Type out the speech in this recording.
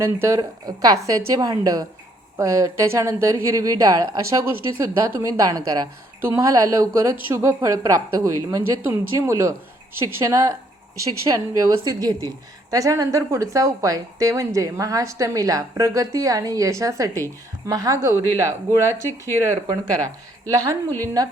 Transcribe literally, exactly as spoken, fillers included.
नंतर कास्याचे भांडं, त्याच्यानंतर हिरवी डाळ अशा गोष्टीसुद्धा तुम्ही दान करा. तुम्हाला लवकरच शुभ फळ प्राप्त होईल. म्हणजे तुमची मुलं शिक्षणा शिक्षण व्यवस्थित घेतील. त्याच्यानंतर पुढचा उपाय ते म्हणजे महाअष्टमीला प्रगती आणि यशासाठी महागौरीला गुळाची खीर अर्पण करा. लहान मुलींना.